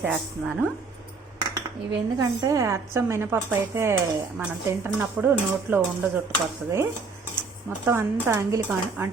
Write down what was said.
చేస్తున్నాను. ఇవి ఎందుకంటే అచ్చం మినపప్పు అయితే మనం తింటున్నప్పుడు నోట్లో ఉండ చుట్టుకొస్తుంది, మొత్తం అంతా అంగిలి.